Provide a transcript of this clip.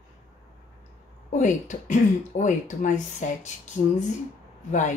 8. 8 mais 7, 15. Vai.